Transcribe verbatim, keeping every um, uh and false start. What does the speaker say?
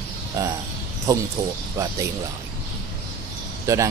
à, thuần thuộc và tiện lợi. Tôi đang.